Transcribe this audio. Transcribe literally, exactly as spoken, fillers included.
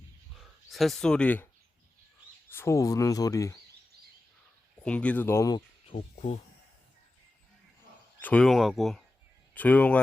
새소리, 소 우는 소리, 공기도 너무 좋고 조용하고 조용한.